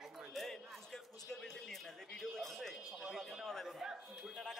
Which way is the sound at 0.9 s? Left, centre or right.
Centre.